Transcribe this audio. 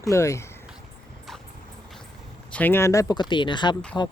เลย ใช้งานได้ปกตินะครับพอ